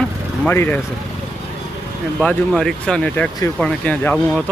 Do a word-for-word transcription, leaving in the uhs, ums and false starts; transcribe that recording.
મળી રહેશે. બાજુમાં રિક્ષા ને ટેક્સી પણ ક્યાં જવું હોય તો.